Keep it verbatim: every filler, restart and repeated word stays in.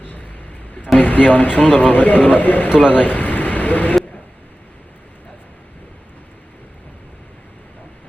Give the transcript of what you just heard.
চামিচ দিয়ে অনেক সুন্দরভাবে এগুলো তোলা যায়।